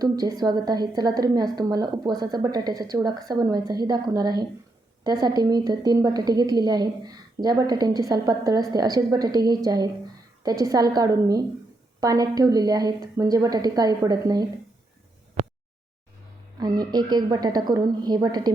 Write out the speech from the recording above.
तुमचे स्वागत आहे. चला तर मी आज तुम्हाला उपवासाचा बटाट्याचा चिवडा कसा बनवायचा हे दाखवणार आहे. त्यासाठी मी इथं 3 बटाटे घेतलेले आहेत. ज्या बटाट्यांची साल पातळ असते असेच बटाटे घ्यायचे आहेत. त्याची साल काढून मी पाण्यात ठेवलेले आहेत, म्हणजे बटाटे काळे पडत नाहीत. आणि एक एक बटाटा करून हे बटाटे.